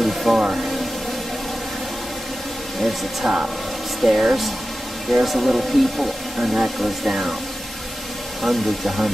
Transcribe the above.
Pretty far. There's the top. Stairs. There's the little people, and that goes down. Hundreds of hundreds.